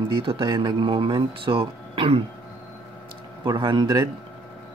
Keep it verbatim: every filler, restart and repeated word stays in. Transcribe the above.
Dito tayo nag-moment. So, four hundred.